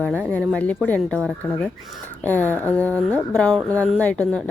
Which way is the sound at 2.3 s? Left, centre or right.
Left.